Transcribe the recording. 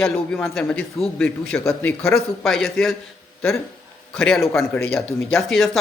या लोभी माणसांमध्ये सुख भेटू शकत नाही. खरं सुख पाहिजे असेल तर खऱ्या लोकांकडे जा तुम्ही जास्तीत जास्त.